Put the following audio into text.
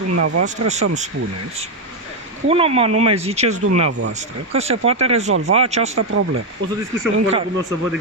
Dumneavoastră să-mi spuneți cum anume ziceți dumneavoastră că se poate rezolva această problemă. O să discut și eu cu colegul meu să văd.